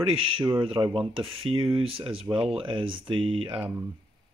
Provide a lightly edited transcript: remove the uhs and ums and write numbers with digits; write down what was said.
Pretty sure that I want the fuse as well as the